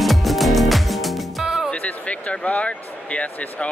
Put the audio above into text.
This is Victor Bart. He has his own.